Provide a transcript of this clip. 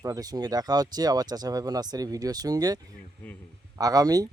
আপনাদের সঙ্গে দেখা হচ্ছে আবার চাচা ভাইপো নার্সারি ভিডিওর সঙ্গে আগামী।